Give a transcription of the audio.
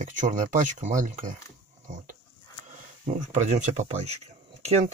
Так, черная пачка, маленькая. Вот. Ну, пройдемся по пачке. Кент.